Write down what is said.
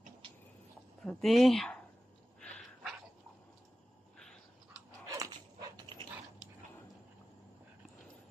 Berarti.